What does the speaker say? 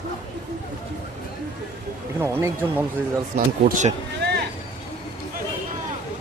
এখানে অনেকজন মানুষ যারা স্নান করছে।